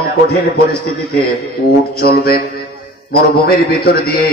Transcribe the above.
কঠিন পরিস্থিতিতে উট চলবে মরুভূমির ভিতর দিয়ে।